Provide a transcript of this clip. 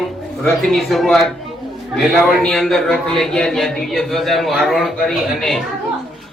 રથની શરૂઆત વેલાવળની અંદર રથ લઈ ગયા, ત્યાં દિવ્ય ધ્વજાનું આરોહણ કરી અને.